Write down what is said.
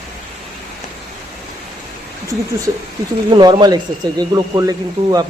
কিছু কিছু normal exercise যেগুলো করলে কিন্তু।